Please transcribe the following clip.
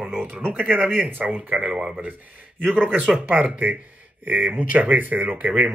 Lo otro. Nunca queda bien Saúl Canelo Álvarez. Yo creo que eso es parte muchas veces de lo que vemos.